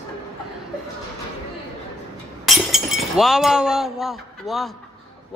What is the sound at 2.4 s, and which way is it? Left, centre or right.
Speech, centre.